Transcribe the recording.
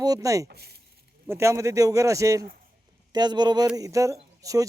होत नाही. मग त्यामध्ये देवघर असेल, त्याचबरोबर इतर.